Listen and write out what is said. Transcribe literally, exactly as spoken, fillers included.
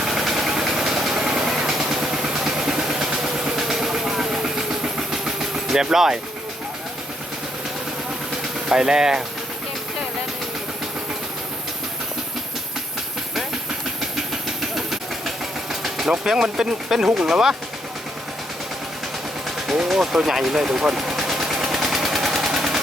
เรียบร้อย ไปแล้ว นกเพียงมันเป็นเป็นหุ่งแล้ววะ โอ้ ตัวใหญ่เลยทุกคน